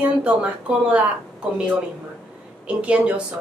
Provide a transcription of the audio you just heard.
Siento más cómoda conmigo misma, en quien yo soy.